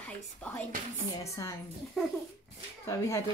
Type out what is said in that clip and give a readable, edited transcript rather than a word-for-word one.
I hate spiders. Yeah, same. So we had